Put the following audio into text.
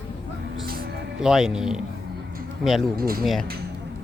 ร้อยนี่แม่ลูกลูกแม่